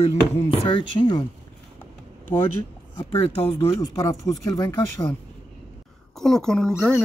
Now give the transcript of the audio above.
Ele no rumo certinho, ó. Pode apertar os parafusos que ele vai encaixar. Colocou no lugar, né?